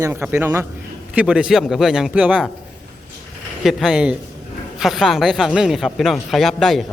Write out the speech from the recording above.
ยังครับพี่น้องเนาะที่บ่ได้เชื่อมก็เพื่อหยังเพื่อว่า เฮ็ดให้ ข้างใดข้างหนึงนี่ครับพี่น้องขยับได้ครับ